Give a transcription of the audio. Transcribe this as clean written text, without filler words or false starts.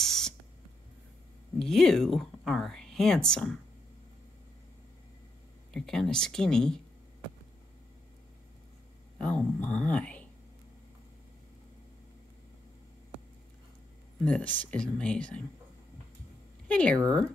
You are handsome. You're kind of skinny. Oh my. This is amazing. Hello.